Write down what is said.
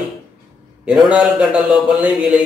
24 గంటల లోపలనే వీలైతే.